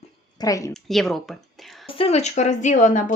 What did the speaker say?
країн Європи. Посилочка розділена.